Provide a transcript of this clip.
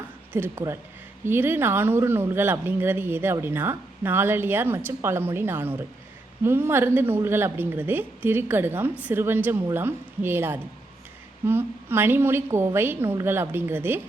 திருக்குறள். இரு 400 நூல்கள் அப்படிங்கிறது எது அப்படின்னா நாலடியார் மற்றும் பழமொழி 400. மும்மருந்து நூல்கள் அப்படிங்கிறது திரிகடுகம், சிறுபஞ்ச மூலம், ஏலாதி. மணிமொழி கோவை நூல்கள் அப்படிங்கிறது